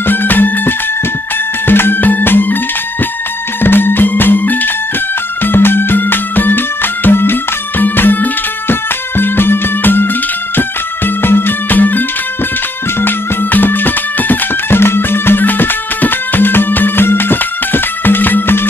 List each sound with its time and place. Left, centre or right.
0.0 s music: left
3.6 s music: left
13.0 s music: left